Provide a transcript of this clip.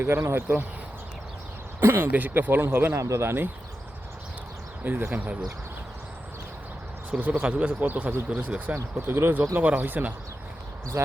এই কারণে হয়তো বেশি একটা ফলন হবে না, আমরা জানি। এই যে দেখেন খাজুর, ছোটো ছোটো খাজুর আছে, কত খাজুর ধরেছে দেখছেন, কতগুলো যত্ন করা হয়েছে না। যার